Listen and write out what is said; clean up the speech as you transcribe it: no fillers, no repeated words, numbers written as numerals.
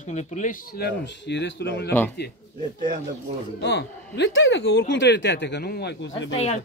Când le pârlești, le arunci și restul rămâne la piftie. Le tăiam de acolo. Ah, le tai dacă oricum trebuie tăiate, că nu ai cum să le bagi.